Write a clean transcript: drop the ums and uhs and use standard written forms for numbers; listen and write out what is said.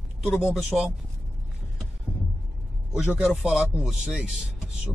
Tudo bom, pessoal? Hoje eu quero falar com vocês sobre